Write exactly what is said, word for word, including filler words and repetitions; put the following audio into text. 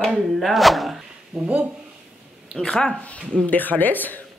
¡Hala! Bubú, hija, déjales.